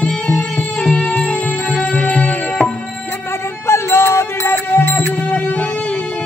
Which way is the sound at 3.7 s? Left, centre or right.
Left.